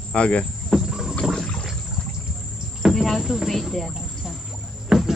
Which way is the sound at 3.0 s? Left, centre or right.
Centre.